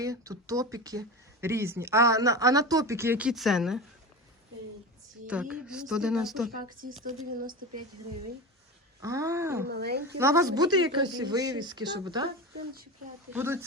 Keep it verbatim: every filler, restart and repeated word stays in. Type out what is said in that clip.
Тут топіки різні. А на, а на топіки які ціни? Ці Так, сто дев'яносто. Також акції сто дев'яносто п'ять гривень. А, І маленькі ну а у вас буде розміри, і якась побільше. Так, вивіски, щоб, да? Так, будемо чіпляти. Будуть.